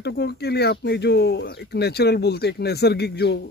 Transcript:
पर्यटकों के लिए आपने जो एक नेचुरल बोलते हैं, एक नैसर्गिक जो।